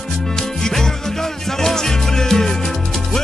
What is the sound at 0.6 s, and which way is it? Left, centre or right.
Music, centre.